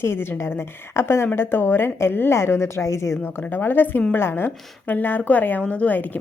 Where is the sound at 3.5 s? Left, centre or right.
Left.